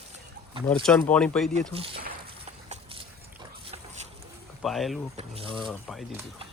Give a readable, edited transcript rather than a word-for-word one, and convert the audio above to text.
મરચાં પાણી પી દઈએ થોડું. પાયેલું, હા, પાઈ દીધું.